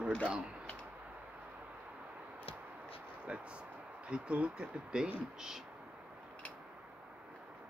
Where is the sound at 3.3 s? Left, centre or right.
Centre.